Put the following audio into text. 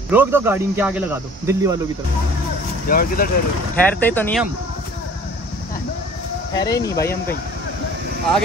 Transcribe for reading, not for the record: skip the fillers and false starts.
रोक दो गाड़ी, इनके आगे लगा दो दिल्ली वालों की तरफ। यार किधर ठहरे? ठहरते तो नहीं हम, ठहरे ही नहीं भाई हम कहीं। आगे।